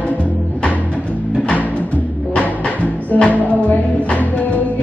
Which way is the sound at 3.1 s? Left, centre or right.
Left.